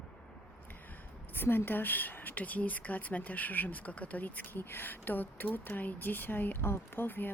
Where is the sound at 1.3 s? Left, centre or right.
Left.